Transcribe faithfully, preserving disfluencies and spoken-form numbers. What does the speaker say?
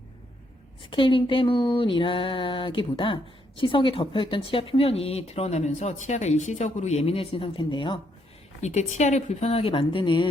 스케일링 때문이라기보다 치석에 덮여있던 치아 표면이 드러나면서 치아가 일시적으로 예민해진 상태인데요. 이때 치아를 불편하게 만드는